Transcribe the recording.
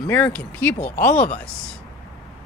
American people, all of us.